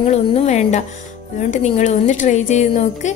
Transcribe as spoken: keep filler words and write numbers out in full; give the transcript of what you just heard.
ഒന്നും വേണ്ട. അതുകൊണ്ട് നിങ്ങൾ ഒന്ന് ട്രൈ ചെയ്ത് നോക്ക്.